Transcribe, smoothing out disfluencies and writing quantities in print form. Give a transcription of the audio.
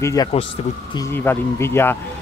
L'invidia costruttiva, l'invidia